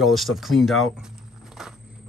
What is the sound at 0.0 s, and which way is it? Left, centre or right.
Speech, centre.